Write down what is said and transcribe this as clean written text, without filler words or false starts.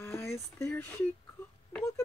Guys, there she goes. Look at